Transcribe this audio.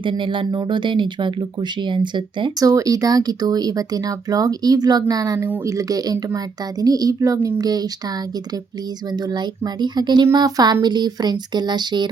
ಇದನ್ನೆಲ್ಲ ನೋಡೋದೇ ನಿಜವಾಗ್ಲೂ ಖುಷಿ ಅನ್ಸುತ್ತೆ. ಸೊ ಇದಾಗಿತ್ತು ಇವತ್ತಿನ ವ್ಲಾಗ್. ಈ ವ್ಲಾಗ್ನ ನಾನು ಇಲ್ಲಿಗೆ ಎಂಡ್ ಮಾಡ್ತಾ ಇದ್ದೀನಿ. ಈ ವ್ಲಾಗ್ ನಿಮಗೆ ಇಷ್ಟ ಆಗಿದ್ರೆ ಪ್ಲೀಸ್ ಒಂದು ಲೈಕ್ ಮಾಡಿ, ಹಾಗೆ ನಿಮ್ಮ ಫ್ಯಾಮಿಲಿ ಫ್ರೆಂಡ್ಸ್ಗೆಲ್ಲ ಶೇರ್.